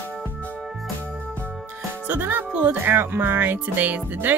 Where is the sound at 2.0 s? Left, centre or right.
Right.